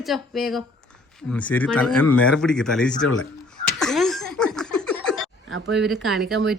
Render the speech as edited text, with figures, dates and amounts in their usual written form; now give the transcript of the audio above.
വേഗം. ശരി, നേരെ പിടിക്ക്, തലയിച്ചിട്ടുള്ള. അപ്പോൾ ഇവര് കാണിക്കാൻ പോയിട്ട്.